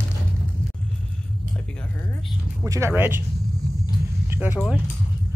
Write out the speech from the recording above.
Pipey got hers. What you got, Reg? What you got, toy?